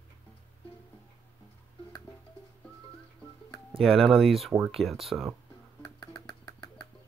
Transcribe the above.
Yeah, none of these work yet, so.